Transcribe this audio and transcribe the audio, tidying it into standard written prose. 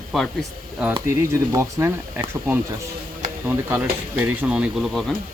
Per piece 30, যদি box নেন 150। তোমাদের কালার ভেরিয়েশন অনেকগুলো পাবেন।